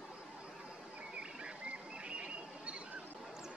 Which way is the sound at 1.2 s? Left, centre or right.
Right.